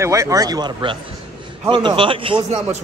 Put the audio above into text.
Hey, why aren't you out of breath? I don't know. What the fuck? Well, it's not much.